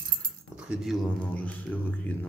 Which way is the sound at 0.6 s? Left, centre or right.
Centre.